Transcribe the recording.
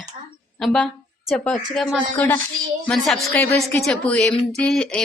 అబ్బా, చెప్పవచ్చుగా మాకు కూడా, మన సబ్స్క్రైబర్స్ కి చెప్పు. ఏం.